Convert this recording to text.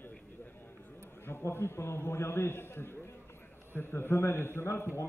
J'en profite pendant que vous regardez cette femelle et ce mâle pour